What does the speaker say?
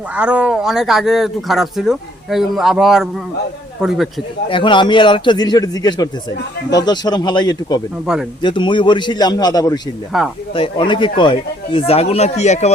আরও অনেক আগে একটু খারাপ ছিল এই আবহাওয়ার পরিপ্রেক্ষিতে। এখন আমি আর আরেকটা জিনিস একটু জিজ্ঞেস করতে চাই, লজ্জার শরম হালাই একটু কবেন। বলেন। যেহেতু মুই বরিশাল, আপনি আদা বরিশাল, হ্যাঁ। তাই অনেকে কয় যে জাগো না কি একেবারে।